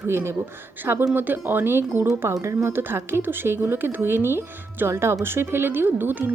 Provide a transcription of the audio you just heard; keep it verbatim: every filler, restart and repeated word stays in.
ধুয়ে নেব। সাবুর মধ্যে অনেক গুঁড়ো পাউডার মতো থাকে, তো সেইগুলোকে ধুয়ে নিয়ে জলটা অবশ্যই ফেলে দিও। দু তিন।